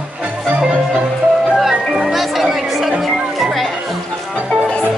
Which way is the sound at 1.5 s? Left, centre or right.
Centre.